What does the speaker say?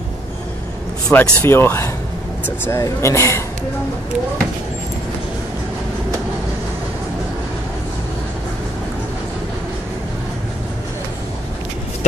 Flex fuel. What's that say? And.